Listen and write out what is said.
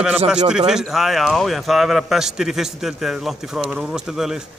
Vera bestur í fyrstu, já, en það að vera bestir í fyrstu deild er langt í frá að vera úrvalsdeildarlið.